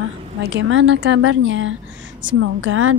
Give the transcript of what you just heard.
Bagaimana kabarnya? Semoga